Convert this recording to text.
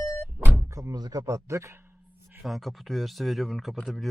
Kapımızı kapattık. Şu an kaput uyarısı veriyor. Bunu kapatabiliyoruz.